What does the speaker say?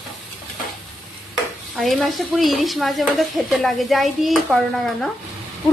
আর এই মাছটা পুরো ইলিশ মাছের মতো খেতে লাগে, যাই দিয়েই করো না কেন। পুরো।